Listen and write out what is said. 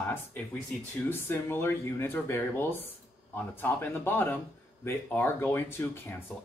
If we see two similar units or variables on the top and the bottom, they are going to cancel.